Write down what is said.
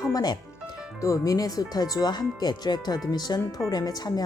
Common App, 또 미네소타주와 함께 Direct Admission 프로그램에 참여.